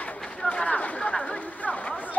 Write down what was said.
後ろから、後ろから、後ろ。